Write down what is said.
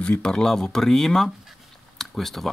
Vi parlavo prima. Questo va.